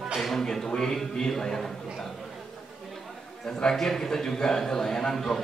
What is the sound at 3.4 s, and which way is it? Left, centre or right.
A man's voice, centre.